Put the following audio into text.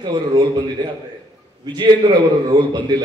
ಅವರ ರೋಲ್ ಬಂದಿದೆ, ಆದರೆ ವಿಜಯೇಂದ್ರ ಅವರ ರೋಲ್ ಬಂದಿಲ್ಲ.